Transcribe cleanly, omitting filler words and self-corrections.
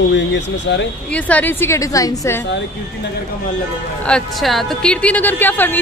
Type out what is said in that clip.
होंगे इसमें सारे। ये सारे इसी के डिजाइन हैं। सारे कीर्ति नगर का माल लगा हुआ है। अच्छा, तो कीर्ति नगर क्या फर्नीचर।